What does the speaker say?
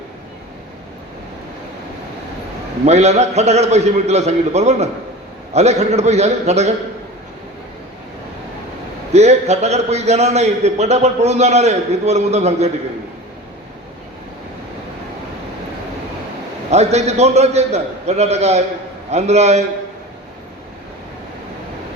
महिलांना खटाखट पैसे मिळतील सांगितलं, बरोबर ना? आले खटखट पैसे, आले खटाखट. ते खटाखट पैसे देणार नाही, ते पटापट पळून जाणार आहे. हे तुम्हाला मुद्दाम सांगतो या ठिकाणी. आज त्यांचे दोन राज्य आहेत ना, कर्नाटक आहे, आंध्र आहे.